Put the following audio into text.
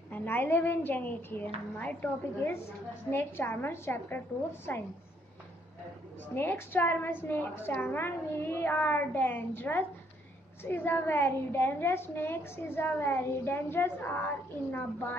And I live in Jangeti, and my topic is Snake Charmer, Chapter 2 of Science. Snakes charmer, snakes charmer, we are dangerous. Is a very dangerous. Snakes is a very dangerous. Are in a bite.